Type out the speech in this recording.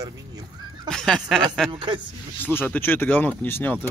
Армянин. С красными мокасинами. Слушай, а ты что это говно-то не снял? Ты